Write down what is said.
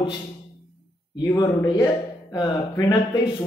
இவருடைய பிணத்தை.